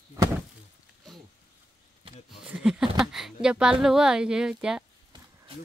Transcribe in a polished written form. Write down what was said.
Giờ ba lúa rồi chứ.